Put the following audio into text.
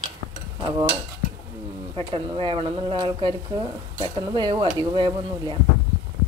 അപ്പോൾ പെട്ടെന്ന് വേവണം എന്നുള്ള ആൾക്കാർക്ക് പെട്ടെന്ന് വേവും, അധികം വേവൊന്നുമില്ല.